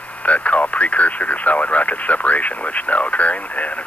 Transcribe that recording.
That called precursor to solid rocket separation, which is now occurring, and of